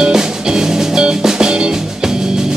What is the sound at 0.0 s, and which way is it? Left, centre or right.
Music, centre.